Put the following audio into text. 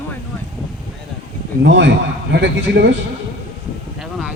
9। নয়টা কি ছিল বেশ? এখন।